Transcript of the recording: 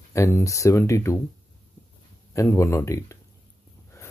and 72 and 108.